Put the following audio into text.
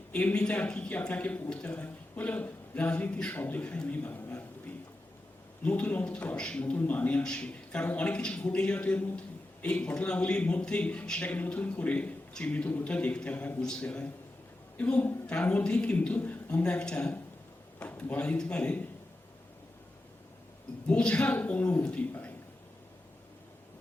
এমনিতে আর কি কি আপনাকে পড়তে হয়? বলে রাজনীতি সব লেখাই আমি বারবার পড়ি, নতুন অর্থ আসে, নতুন মানে আসে, কারণ অনেক কিছু ঘটে যায় তো এর মধ্যে। এই ঘটনাবলীর মধ্যেই সেটাকে নতুন করে চিহ্নিত করতে হয়, দেখতে হয়, বুঝতে হয়, এবং তার মধ্যেই কিন্তু আমরা একটা বলা যেতে পারে বোঝার অনুভূতি পাই।